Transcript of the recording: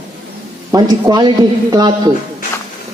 మంచి quality cloth.